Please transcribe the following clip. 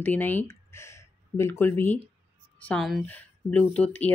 नहीं बिल्कुल भी साउंड। ब्लूटूथ।